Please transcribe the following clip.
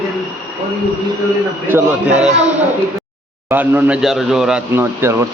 ચલો, ત્યારે બહારનો નજારો જો રાતનો અત્યારે.